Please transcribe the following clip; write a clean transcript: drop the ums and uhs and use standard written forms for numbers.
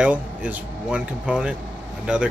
Is one component. Another